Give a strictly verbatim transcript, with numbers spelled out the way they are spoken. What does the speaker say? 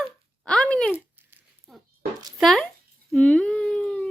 Amine. Sen? Hmm.